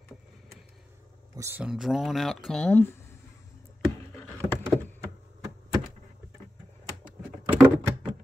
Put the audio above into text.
With some drawn out comb.